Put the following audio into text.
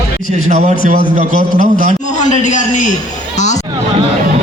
Appreciation awards ఇవ్వాల్సిందిగా కోరుతున్నాం. మోహన్ రెడ్డి గారిని.